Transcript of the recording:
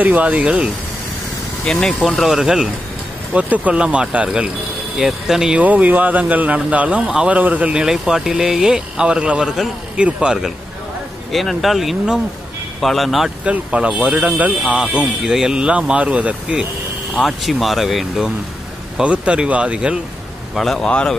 பகுத்தறிவாதிகள் என்னை போன்றவர்கள் ஒத்துக்கொள்ள மாட்டார்கள். எத்தனையோ விவாதங்கள் நடந்தாலும் அவரவர்கள் நிலைப்பாட்டிலேயே அவர்கள் அவர்கள் இருப்பார்கள். ஏனென்றால் இன்னும் பல நாட்கள் பல வருடங்கள் ஆகும் இதையெல்லாம் மாறுவதற்கு. ஆட்சி மாற வேண்டும், பகுத்தறிவாதிகள் வார.